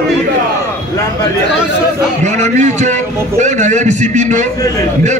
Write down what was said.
Bwana Micho oyo nayebisi bino nde.